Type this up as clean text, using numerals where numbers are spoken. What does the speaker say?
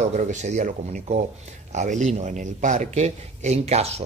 Creo que ese día lo comunicó Avelino en el parque, en caso.